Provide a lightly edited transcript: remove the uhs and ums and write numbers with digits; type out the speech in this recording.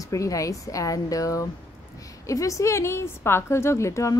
It's pretty nice. And if you see any sparkles or glitter on